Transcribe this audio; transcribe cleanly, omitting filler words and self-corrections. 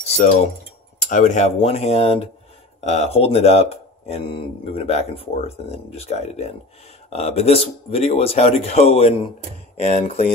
So I would have one hand holding it up and moving it back and forth, and then just guide it in. But this video was how to go and clean.